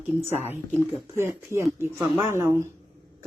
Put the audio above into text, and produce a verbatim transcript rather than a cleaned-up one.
กินสายกินเกือบเพื่อเที่ยง อีกฝั่งบ้านเรา